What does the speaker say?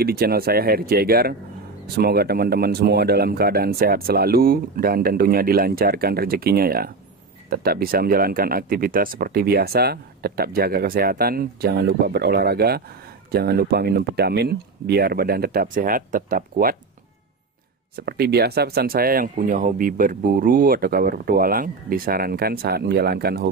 Di channel saya Heri Jegar. Semoga teman-teman semua dalam keadaan sehat selalu dan tentunya dilancarkan rezekinya ya. Tetap bisa menjalankan aktivitas seperti biasa, tetap jaga kesehatan, jangan lupa berolahraga, jangan lupa minum vitamin biar badan tetap sehat, tetap kuat. Seperti biasa pesan saya yang punya hobi berburu atau berpetualang, disarankan saat menjalankan hobi